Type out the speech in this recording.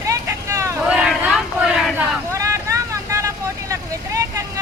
వ్యతిరేకంగా పోరాడదాం, పోరాడదాం, పోరాడదాం. అందాల పోటీలకు వ్యతిరేకంగా.